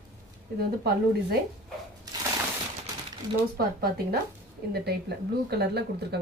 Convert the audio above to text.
இது வந்து பல்லு design. Blouse part பார்த்தீங்கன்னா இந்த டைப்பில் ப்ளூ கலரில் கொடுத்துருக்காங்க.